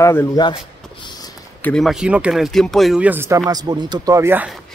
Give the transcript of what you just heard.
Del lugar, que me imagino que en el tiempo de lluvias está más bonito todavía.